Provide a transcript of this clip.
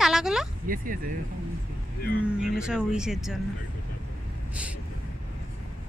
তালাগুলো? এগুলো সব উইশের জন্য।